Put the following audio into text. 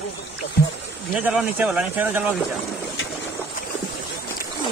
ये जलवा नीचे वाला जलवा नीचे।